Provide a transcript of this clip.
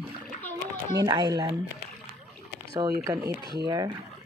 Main island. So you can eat here.